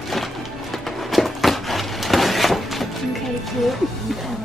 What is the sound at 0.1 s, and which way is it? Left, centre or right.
Music, centre.